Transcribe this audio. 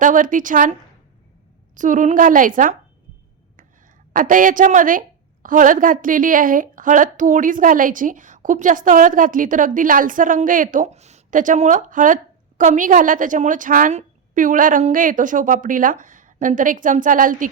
हातावरती छान चुरून घालायचा. आता याच्यामध्ये हळद घातलेली आहे. हळद थोडीच घालायची, खूप जास्त हळद घातली तर अगदी लालसर रंग येतो, त्याच्यामुळं हळद कमी घाला, त्याच्यामुळं छान पिवळा रंग येतो शेवपापडीला. नंतर 1 चमचा लाल तिखट.